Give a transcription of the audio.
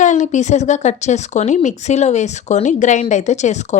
పీసెస్గా కట్ చేసుకొని మిక్సీలో వేసుకొని గ్రైండ్ అయితే చేసుకోవాలి.